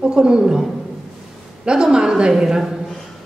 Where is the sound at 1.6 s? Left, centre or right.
Centre.